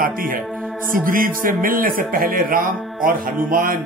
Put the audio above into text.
आती है। सुग्रीव से मिलने से पहले राम और हनुमान।